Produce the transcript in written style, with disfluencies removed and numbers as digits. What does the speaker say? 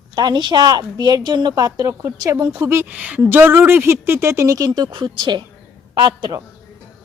তানিশা বিয়ের জন্য পাত্র খুঁজছে এবং খুবই জরুরি ভিত্তিতে তিনি কিন্তু খুঁজছে পাত্র।